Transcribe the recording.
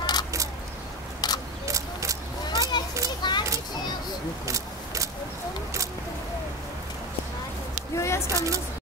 Jo, jeg skal.